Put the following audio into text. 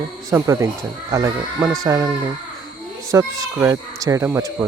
సంప్రదించండి. అలాగే మన ఛానల్ని సబ్స్క్రైబ్ చేయడం మర్చిపోవద్దు.